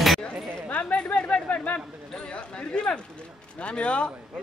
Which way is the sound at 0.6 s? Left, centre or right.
Left.